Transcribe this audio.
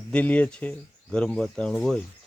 લે છે. ગરમ વાતાવરણ હોય.